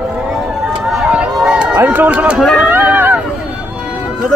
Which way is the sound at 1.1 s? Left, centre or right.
Centre.